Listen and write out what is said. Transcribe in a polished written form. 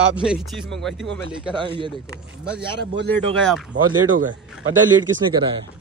आपने एक चीज मंगवाई थी वो मैं लेकर आया हूँ, ये देखो। बस यार बहुत लेट हो गए आप। बहुत लेट हो गए। पता है लेट किसने कराया है?